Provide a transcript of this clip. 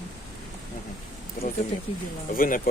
Зрозумів. Це такі діла. Ви не